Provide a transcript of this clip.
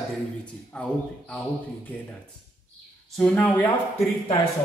Derivative. I hope you get that. So now we have three types of